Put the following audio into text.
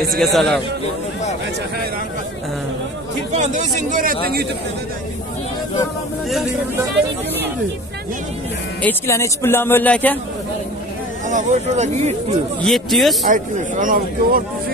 Sizga salom. Telefonda o'zing ko'rading YouTube'da. Echkilar nechi puldan bo'ldi aka? Ana bu şuradaki 700. 700. 60. Ana bu.